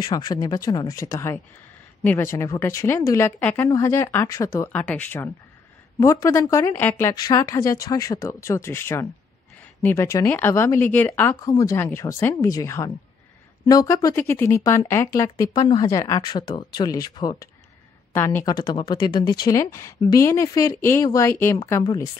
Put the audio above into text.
সংসদ নির্বাচন অনুষ্ঠিত হয়। নির্বাচনে ভোটার ছিলেন 2,51,828 জন। ভোট প্রদান করেন 1,60,634 জন। নির্বাচনে আওয়ামী লীগের আখম জাহাঙ্গীর হোসেন বিজয়ী হন। নৌকা প্রতীকে তিনি পান 1,53,840 ভোট। তার নিকটতম প্রতিদ্বন্দ্বী ছিলেন বিএনএফের AYM Kamrul Islam.